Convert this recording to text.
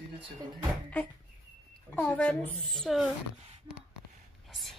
Ej. Åh, hvor er den sød. Jeg siger.